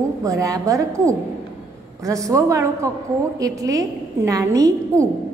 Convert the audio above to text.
બરાબર કુ. રસ્વવાળો કક્કો એટલે નાની ઉ.